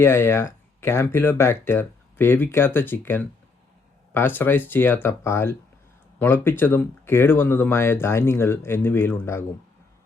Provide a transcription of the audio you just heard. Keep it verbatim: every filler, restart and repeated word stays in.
യായ കാമ്പിലോബാക്ടർ വേവിക്കാത്ത chicken, pasteurise ചെയ്യാത്ത പാൽ, മുളപ്പിച്ചതും കേടുവന്നതുമായ ധാന്യങ്ങൾ എന്നിവയിൽ ഉണ്ടാകും.